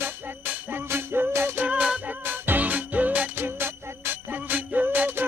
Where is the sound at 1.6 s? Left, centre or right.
Centre.